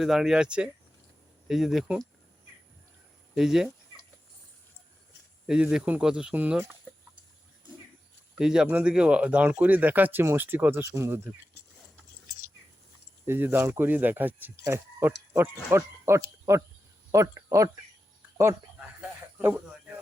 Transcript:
দাঁড়িয়ে আছে। এই যে দেখুন, এই যে দেখুন কত সুন্দর। এই যে আপনাদেরকে দাঁড় করিয়ে দেখাচ্ছি মোষটি কত সুন্দর, দেখুন। এই যে দাঁড় করিয়ে দেখাচ্ছি। হ্যাঁ, ওট ওট ওট ওট ওট ওট ওট ওট।